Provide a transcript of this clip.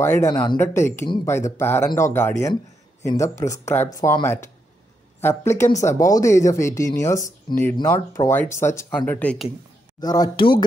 An undertaking by the parent or guardian in the prescribed format. Applicants above the age of 18 years need not provide such undertaking. There are two